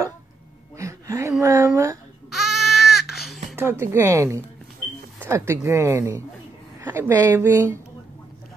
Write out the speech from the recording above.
Hi, Mama. Talk to Granny. Talk to Granny. Hi, baby.